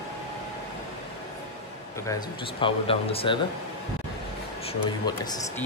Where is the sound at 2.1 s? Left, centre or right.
Centre.